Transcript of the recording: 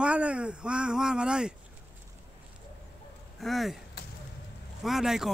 Hoa đây, hoa vào đây. Đây. Hoa đầy cổ.